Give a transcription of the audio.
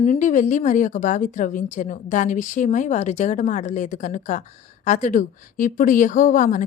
నుండి వెళ్ళి మరి ఒక బావి త్రవ్వించెను. దాని విషయమై వారు జగడమాడలేదు కనుక అతడు, ఇప్పుడు యెహోవా మన